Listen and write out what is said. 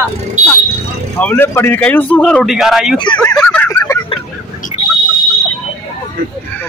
हमने पनीर खाई, सूखा रोटी खा रही हूँ।